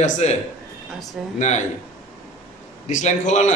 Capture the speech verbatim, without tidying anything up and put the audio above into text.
আছে? আছে। নাই। ডিশ লাইন খোলা না?